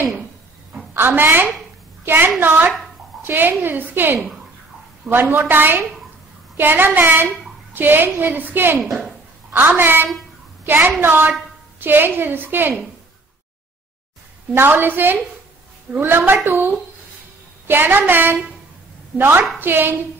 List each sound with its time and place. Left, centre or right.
0.9 s a woman's voice: right
14.5 s a woman's voice: right